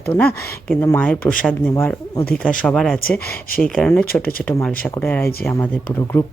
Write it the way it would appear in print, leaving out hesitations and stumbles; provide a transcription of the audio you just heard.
না, কিন্তু মায়ের প্রসাদ নেওয়ার অধিকার সবার আছে, সেই কারণে ছোট ছোট মালসা করে। আর এই যে আমাদের পুরো গ্রুপ।